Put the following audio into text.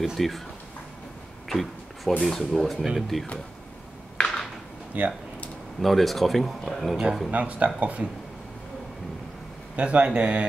Negative. 3-4 days ago was negative. Yeah. Yeah. Now there's coughing? No coughing. Now start coughing. That's why the